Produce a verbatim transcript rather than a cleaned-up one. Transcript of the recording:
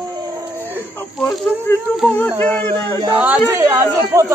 परसों पिंटू बाबा के आई। आजे आजे।